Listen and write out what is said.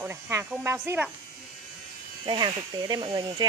Này, hàng không bao ship ạ. Đây hàng thực tế đây mọi người nhìn cho em.